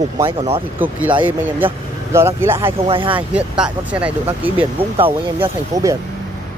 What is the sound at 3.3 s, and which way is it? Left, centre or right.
Speech, centre.